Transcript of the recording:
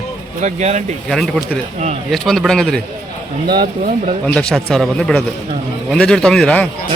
Guarantee. Guarantee ಕೊಡ್ತೀರಿ. ಎಷ್ಟು ಬಂದು ಬಿಡಂಗದ್ರಿ? 1 10 ಬಿಡೋದು. 1,10,000 ಬಂದು ಬಿಡೋದು. ಒಂದೇ ಜೋಡಿ ತಗೊಂಡಿದ್ದೀರಾ?